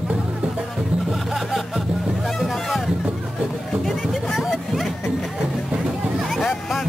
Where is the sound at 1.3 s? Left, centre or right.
Centre.